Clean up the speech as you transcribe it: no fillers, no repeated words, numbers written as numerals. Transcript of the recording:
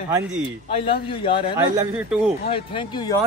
हाँ जी। I love you यार, है ना? I love you too. Hi, thank you यार।